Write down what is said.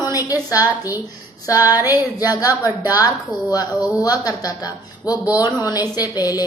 होने के साथ ही सारे जगह पर डार्क हुआ करता था वो बोर्न होने से पहले।